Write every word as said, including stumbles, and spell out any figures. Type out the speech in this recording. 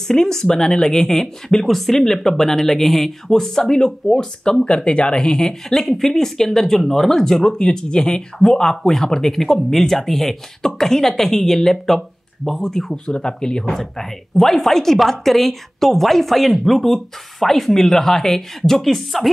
Slims बनाने लगे हैं, बिल्कुल स्लिम लैपटॉप बनाने लगे हैं, वो सभी लोग पोर्ट्स कम करते जा रहे हैं, लेकिन फिर भी इसके अंदर जो नॉर्मल जरूरत की जो चीजें हैं वो आपको यहां पर देखने को मिल जाती है। तो कहीं ना कहीं ये लैपटॉप बहुत ही खूबसूरत आपके लिए हो सकता है। वाईफाई की बात करें तो wifi and Bluetooth five मिल रहा है, जो कि सभी।